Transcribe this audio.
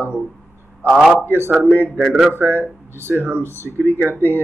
हूँ। आपके सर में डैंड्रफ है जिसे हम सिकरी कहते हैं।